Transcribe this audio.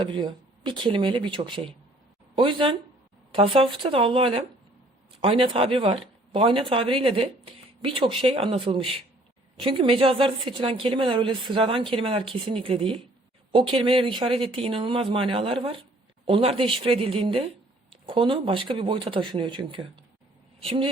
Biliyor. Bir kelimeyle birçok şey. O yüzden tasavvufta da Allah alem ayna tabiri var. Bu ayna tabiriyle de birçok şey anlatılmış. Çünkü mecazlarda seçilen kelimeler öyle sıradan kelimeler kesinlikle değil. O kelimelerin işaret ettiği inanılmaz manalar var. Onlar deşifre edildiğinde konu başka bir boyuta taşınıyor çünkü. Şimdi.